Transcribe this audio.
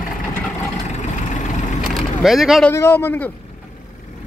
भाई जी खाड़ो दिखाओ मन कर।